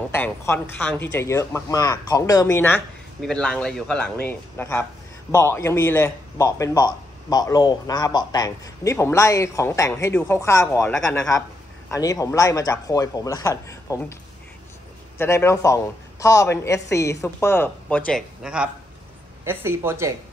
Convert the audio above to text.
แต่งค่อนข้างที่จะเยอะมากๆ ของเดิมมีนะ มีเป็นลังอะไรอยู่ข้างหลังนี่นะครับ เบาะยังมีเลย เบาะเป็นเบาะโลนะครับ เบาะแต่ง นี่ผมไล่ของแต่งให้ดูคร่าวๆก่อนแล้วกันนะครับ อันนี้ผมไล่มาจากโพยผมแล้วกัน ผม จะได้ไม่ต้องส่อง ท่อเป็น SC Super Project นะครับ SC Project.